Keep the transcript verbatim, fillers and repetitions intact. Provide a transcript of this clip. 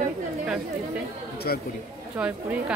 Scarf দিয়েছে। জয়পুরি। জয়পুরি।